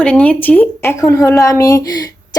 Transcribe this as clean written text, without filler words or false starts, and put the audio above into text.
করে নিয়েছি। এখন হলো আমি।